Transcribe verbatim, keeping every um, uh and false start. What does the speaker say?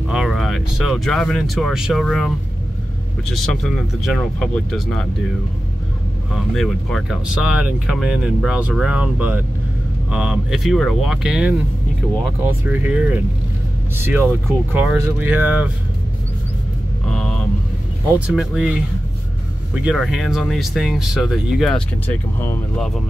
All right, so driving into our showroom, which is something that the general public does not do. Um, they would park outside and come in and browse around, but um, if you were to walk in, you could walk all through here and see all the cool cars that we have. Um, ultimately, we get our hands on these things so that you guys can take them home and love them.